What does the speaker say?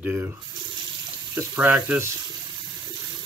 Do. Just practice.